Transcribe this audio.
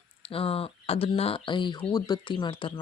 ಅದನ್ನು ಈ ಊದ್ಬತ್ತಿ ಮಾಡ್ತಾರೆ.